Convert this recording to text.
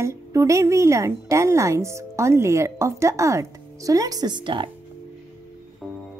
Today we learn 10 lines on layer of the earth. So let's start.